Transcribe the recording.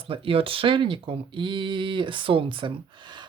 І отшельником, і сонцем.